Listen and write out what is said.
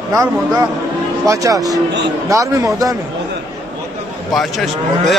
Нар мода бачаш. Нарми модами? Бачаш мода.